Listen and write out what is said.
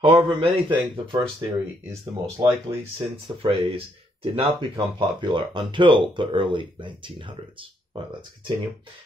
However, many think the first theory is the most likely, since the phrase did not become popular until the early 1900s. All right, let's continue.